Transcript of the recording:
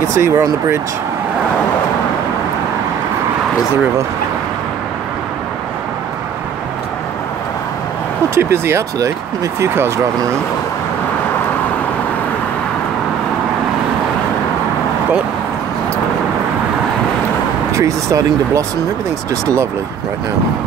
You can see we're on the bridge. There's the river. Not too busy out today. Only a few cars driving around. But trees are starting to blossom. Everything's just lovely right now.